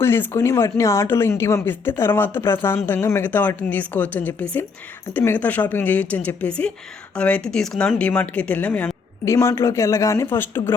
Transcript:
తీసుకొని వాటిని ఆటోలో ఇంటికి పంపిస్తే తర్వాత ప్రశాంతంగా మిగతా వాటిని తీసుకోవచ్చు అని చెప్పేసి, అయితే మిగతా షాపింగ్ చేయొచ్చు అని చెప్పేసి అవి అయితే తీసుకుందామని డీమార్ట్కి అయితే వెళ్ళాం. డీమార్ట్లోకి వెళ్ళగానే ఫస్ట్.